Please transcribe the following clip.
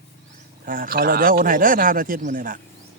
ถ้าเขาแล้วเดี๋ยวโอนให้เด้อนะครับอาทิตย์มื้อนี้ล่ะ